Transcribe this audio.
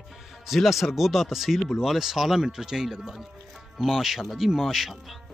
ضلع سرگودھا، تحصیل بھلوال، سالم انٹرچینج لگدا جی۔ ماشاءاللہ جی، ماشاءاللہ۔